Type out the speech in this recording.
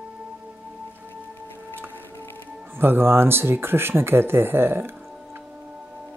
भगवान श्री कृष्ण कहते हैं।